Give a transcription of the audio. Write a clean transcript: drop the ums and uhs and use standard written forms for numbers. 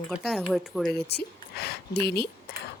লঙ্কাটা অ্যাভয়েড করে গেছি, দিইনি।